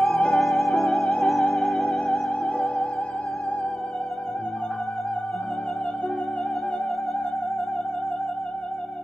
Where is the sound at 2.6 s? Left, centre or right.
Centre.